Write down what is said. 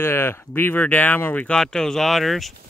The beaver dam where we caught those otters.